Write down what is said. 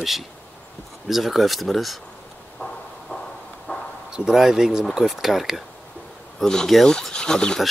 מושי, וויאזוי פארקויפסטו מיר עס? ס'דא דריי וועגן וויאזוי מ'קויפט קרקע. אדער מיט געלט, אדער מיט א.